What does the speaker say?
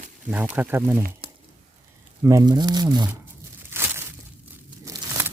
หนาวคักครับมื้อนี้ แม่นบ่เนาะเนาะ